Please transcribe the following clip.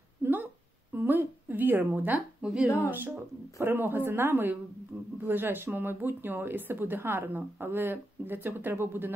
Ну, ми віримо, да? Ми віримо, що перемога за нами в ближайшому майбутньому і все буде гарно. Але для цього треба буде.